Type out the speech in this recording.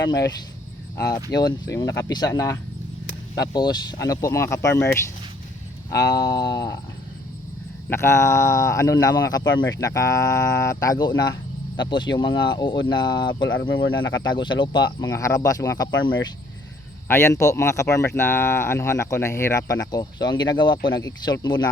Farmers. At yun, so yung nakapisa na. Tapos ano po mga ka-farmers, naka ano na mga ka-farmers, nakatago na. Tapos yung mga uod na fall armyworm na nakatago sa lupa, mga harabas mga ka-farmers. Ayan po mga ka-farmers, na anuhan ako, nahihirapan ako. So ang ginagawa ko, nag-exalt muna.